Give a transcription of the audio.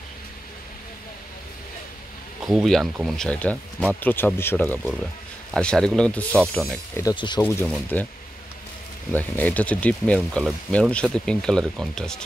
খুবই আনকমন শাড়িটা, মাত্র 2600 টাকা পড়বে। আর শাড়িগুলো কিন্তু সফট অনেক। এটা হচ্ছে সবুজের মধ্যে দেখেন, এটা হচ্ছে deep maroon colour, মেরুনের সাথে পিঙ্ক কালারের কন্ট্রাস্ট।